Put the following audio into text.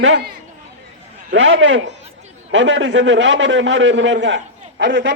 ராமு மதோடி சேர்ந்த ராமுடைய மாடு வருது பாருங்க. அடுத்த.